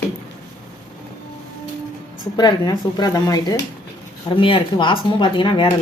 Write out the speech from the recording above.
சூப்பராக இருக்குங்க. சூப்பராக தம் ஆகிட்டு அருமையாக இருக்குது. வாசமும் பார்த்தீங்கன்னா வேறு.